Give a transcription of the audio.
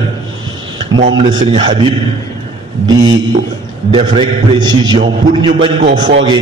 Moom la Sëriñ Habib di def rek précision pour ñu bañ koo foogee.